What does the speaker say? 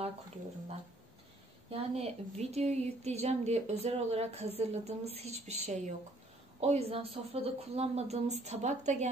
Kuruyorum ben. Yani videoyu yükleyeceğim diye özel olarak hazırladığımız hiçbir şey yok. O yüzden sofrada kullanmadığımız tabak da